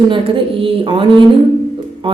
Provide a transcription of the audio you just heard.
ఉన్నారు కదా, ఈ ఆనియన్.